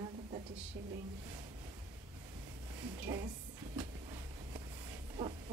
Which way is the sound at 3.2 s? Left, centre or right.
Centre.